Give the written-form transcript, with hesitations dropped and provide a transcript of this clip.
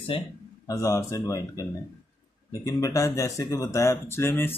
से 1000 से डिवाइड करना है। लेकिन बेटा जैसे कि बताया पिछले में।